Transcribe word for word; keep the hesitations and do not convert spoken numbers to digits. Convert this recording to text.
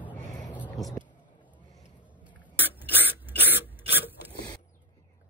He's